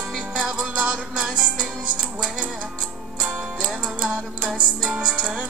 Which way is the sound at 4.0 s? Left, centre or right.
Right.